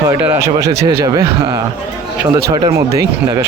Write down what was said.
6টার আশেপাশে ছেড়ে যাবে। সন্ধ্যা 6টার মধ্যেই ঢাকা।